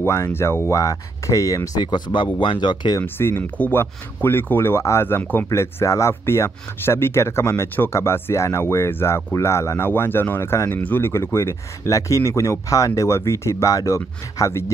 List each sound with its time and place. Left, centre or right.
0.0 s speech: left
0.7 s speech: left
1.8 s speech: left
2.4 s speech: left
3.0 s speech: left
5.5 s speech: left